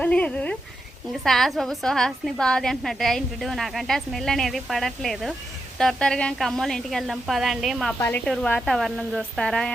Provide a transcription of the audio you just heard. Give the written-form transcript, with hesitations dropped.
లేదు. ఇంకా సాహస్ బాబు సుహాస్ని బాగా తింటున్నాడు డ్రై ఫ్రూట్. నాకంటే ఆ స్మెల్ అనేది పడట్లేదు. త్వరగా ఇంకా అమ్మోళ్ళ ఇంటికి వెళ్దాం పదండి. మా పల్లెటూరు వాతావరణం చూస్తారా?